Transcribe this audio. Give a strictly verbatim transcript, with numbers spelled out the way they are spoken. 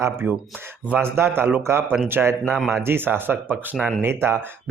આપ્યું. વાંસદા તાલુકા પંચાયતના માજી શાસક પક્ષના નેતા.